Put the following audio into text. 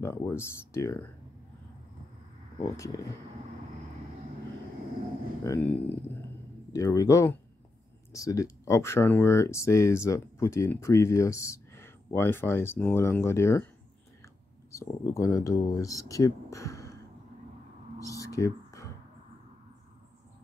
That was there. Okay, and there we go. So the option where it says put in previous Wi-Fi is no longer there. So what we're gonna do is skip, skip.